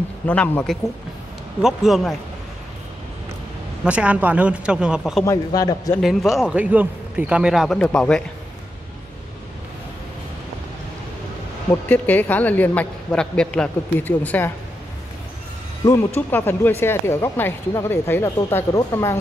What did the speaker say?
Nó nằm ở cái cụm góc gương này, nó sẽ an toàn hơn trong trường hợp mà không may bị va đập dẫn đến vỡ hoặc gãy gương thì camera vẫn được bảo vệ. Một thiết kế khá là liền mạch và đặc biệt là cực kỳ trường xe. Lui một chút qua phần đuôi xe thì ở góc này chúng ta có thể thấy là Toyota Cross nó mang.